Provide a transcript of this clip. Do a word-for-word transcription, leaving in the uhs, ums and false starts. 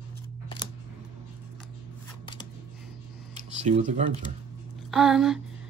See what the cards are. Um.